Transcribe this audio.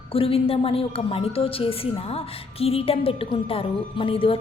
కురువిందం అనే ఒక మణితో చేసిన కిరీటం పెట్టుకుంటారు. మన ఇదివరకు.